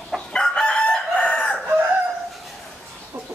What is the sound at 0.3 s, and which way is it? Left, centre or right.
Chicken, centre.